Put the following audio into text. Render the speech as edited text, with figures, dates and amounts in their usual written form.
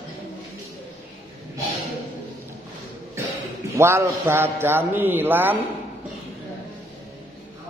Wal badami lan.